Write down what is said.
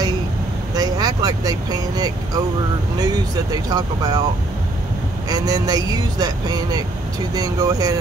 They act like they panic over news that they talk about, and then they use that panic to then go ahead.